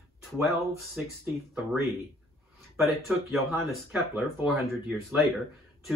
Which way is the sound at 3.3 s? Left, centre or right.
Centre.